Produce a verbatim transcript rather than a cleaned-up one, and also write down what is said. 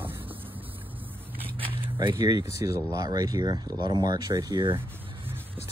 Right here, you can see there's a lot right here. There's a lot of marks right here. Let's